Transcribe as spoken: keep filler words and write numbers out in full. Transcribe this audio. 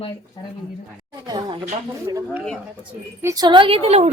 ಇದು ಚಲೋ ಆಗೈತಿಲ್ಲ.